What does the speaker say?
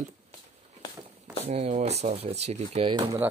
ايوا صافي هادشي اللي كاين.